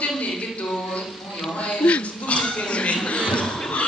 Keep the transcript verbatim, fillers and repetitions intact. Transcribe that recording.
때문에 이렇게 또 뭐 영화의 궁금증 때문에.